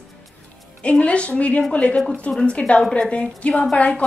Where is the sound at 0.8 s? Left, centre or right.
Left.